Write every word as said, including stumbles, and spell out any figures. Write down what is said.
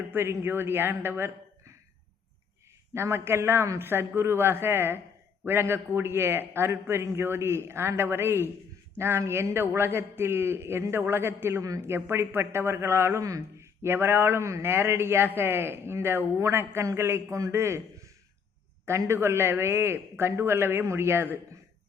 அருட்பெருஞ்சோதி ஆண்டவர் நமக்கெல்லாம் சத்குருவாக விளங்கக்கூடிய அருட்பெருஞ்சோதி ஆண்டவரை நாம் எந்த உலகத்தில் எந்த உலகத்திலும் எப்படிப்பட்டவர்களாலும் எவராலும் நேரடியாக இந்த ஊனக்கண்களை கொண்டு கண்டுகொள்ளவே கண்டுகொள்ளவே முடியாது.